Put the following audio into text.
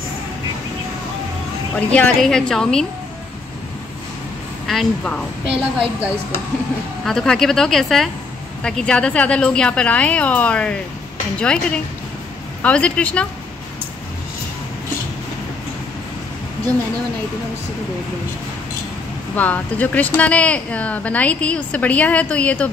और ये आ गई है chowmein and wow, पहला बाइट गाइस का। हाँ तो खा के बताओ कैसा है, ताकि ज़्यादा से ज़्यादा लोग यहाँ पर आएँ और एंजॉय करें। How is it Krishna? जो मैंने बनाई थी ना उससे तो बहुत बढ़िया। वाह, तो जो कृष्णा ने बनाई थी उससे बढ़िया है, तो ये तो।